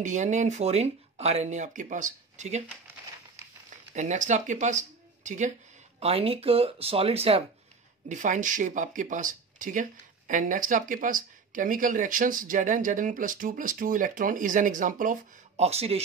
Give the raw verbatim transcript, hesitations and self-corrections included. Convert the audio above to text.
D N A and four in R N A आपके पास, ठीक है। And next आपके पास, ठीक है, ionic solids have defined shape आपके पास, ठीक है। एंड नेक्स्ट आपके पास chemical reactions Z N Z N plus two plus two electron is an example of oxidation.